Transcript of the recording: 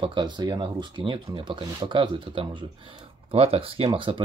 Показывается, я нагрузки нет, у меня пока не показывает, а там уже в платах, схемах.